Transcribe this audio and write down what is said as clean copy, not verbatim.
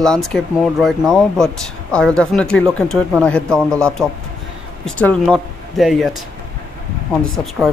Landscape mode right now, but I will definitely look into it when I hit down the laptop. We're still not there yet on the subscribe.